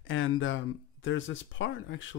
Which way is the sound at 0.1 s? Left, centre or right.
Left.